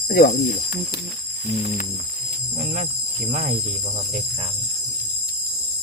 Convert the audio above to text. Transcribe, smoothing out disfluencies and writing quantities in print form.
มันจะออกดีบ่ มันมาสิมาอีดีบ่ครับเลข3